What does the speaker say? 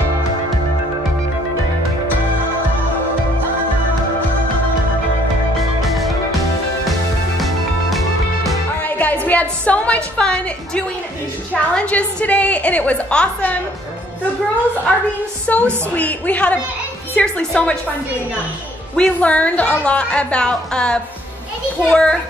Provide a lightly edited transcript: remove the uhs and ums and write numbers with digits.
All right, guys, we had so much fun doing these challenges today, and it was awesome. The girls are being so sweet. We had seriously so much fun doing that. We learned a lot about poor.